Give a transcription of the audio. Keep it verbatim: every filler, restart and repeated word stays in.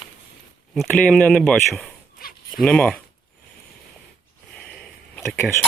Ну, клеєм я не бачу. Нема. Таке ж.